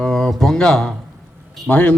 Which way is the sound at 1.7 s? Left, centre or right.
Centre.